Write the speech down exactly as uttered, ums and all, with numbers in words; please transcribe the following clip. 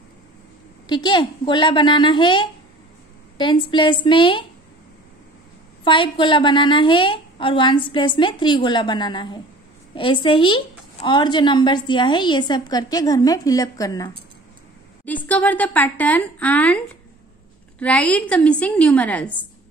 ठीक है, गोला बनाना है। टेंस प्लेस में फाइव गोला बनाना है और वंस प्लेस में थ्री गोला बनाना है। ऐसे ही और जो नंबर्स दिया है ये सब करके घर में फिलअप करना। Discover the pattern and write the missing numerals.